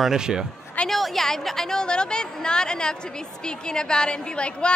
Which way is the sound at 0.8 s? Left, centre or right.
Centre.